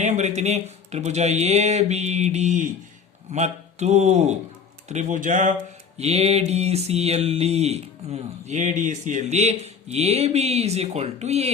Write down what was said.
ಏನು ಬರಿತೀನಿ? ತ್ರಿಭುಜ ABD ಮತ್ತು ತ್ರಿಭುಜ ADCಯಲ್ಲಿ AB is equal to.